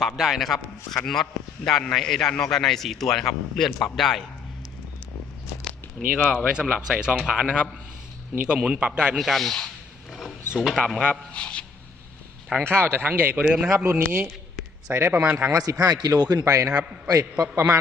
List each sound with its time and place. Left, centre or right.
0.0 s a man's voice: centre
6.1 s a man's voice: centre
9.1 s a man's voice: centre
10.1 s a sound: centre
10.5 s a man's voice: centre
11.3 s speech: centre
12.5 s speech: right; by 13.8 s centre
13.9 s speech: right
15.4 s a man's voice: right
15.8 s a man's voice: right